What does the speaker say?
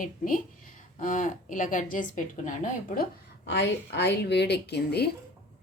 వీటిని ఇలా కట్ చేసి పెట్టుకున్నాను. ఇప్పుడు ఆయిల్ వేడెక్కింది.